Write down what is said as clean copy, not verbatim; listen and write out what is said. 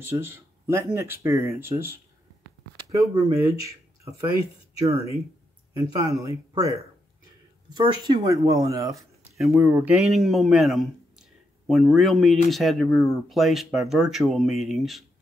Lenten experiences, pilgrimage, a faith journey, and finally, prayer. The first two went well enough, and we were gaining momentum when real meetings had to be replaced by virtual meetings.